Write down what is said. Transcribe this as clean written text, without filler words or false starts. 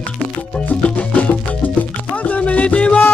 Osimiri dị.